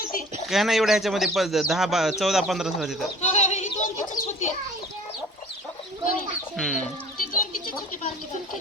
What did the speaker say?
काय नाही, एवढ्या ह्याच्यामध्ये 10, 14, 15 झालं तिथं. ही दोन तिचेच होते. ते दोन तिचेच होते बारके बारके.